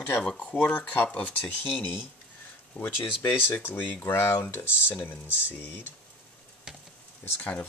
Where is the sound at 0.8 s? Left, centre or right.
Left.